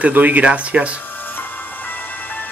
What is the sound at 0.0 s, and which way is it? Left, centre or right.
Speech, right.